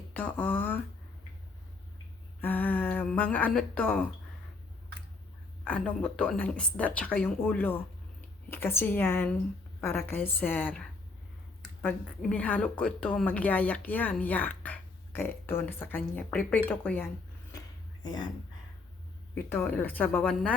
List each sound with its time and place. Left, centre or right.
0.1 s a woman's voice: centre
2.4 s speech: centre
5.6 s a woman's voice: centre
19.3 s a woman's voice: centre